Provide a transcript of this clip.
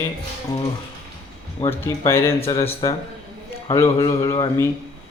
वरती पायऱ्यांचा रस्ता, हळूहळू हळू आम्ही.